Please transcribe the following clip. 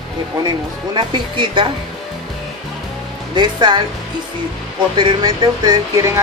Le ponemos una pizquita de sal y si posteriormente ustedes quieren